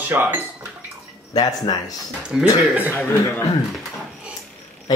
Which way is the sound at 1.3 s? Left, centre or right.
Left.